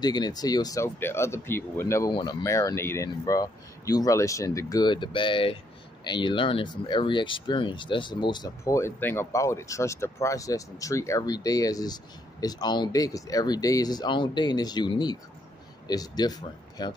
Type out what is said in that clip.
Digging into yourself that other people would never want to marinate in, bro. You relishing the good, the bad, and you're learning from every experience. That's the most important thing about it. Trust the process and treat every day as its own day, because every day is its own day and it's unique. It's different, pimp.